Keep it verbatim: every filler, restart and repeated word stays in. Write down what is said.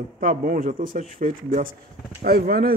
Tá bom, já tô satisfeito dessa. Aí vai nas